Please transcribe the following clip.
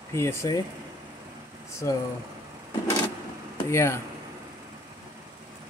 PSA. So yeah.